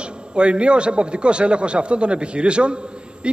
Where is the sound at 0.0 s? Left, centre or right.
Right.